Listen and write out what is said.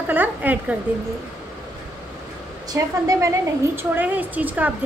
Colour add कर देंगे। 6 फंदे मैंने नहीं छोड़े हैं, इस चीज़ का आप